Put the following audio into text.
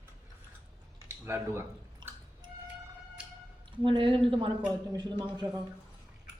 লাড্ডুগা। মনে হয় কিন্তু তোমার পরে তুমি শুধু মাংস খাও।